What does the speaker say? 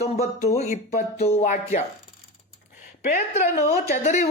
19, 20 ವಾಕ್ಯ. ಪೇತ್ರನು ಚದರಿ.